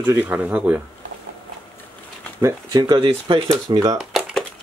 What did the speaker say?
조절이 가능하고요. 네, 지금까지 스파이크였습니다.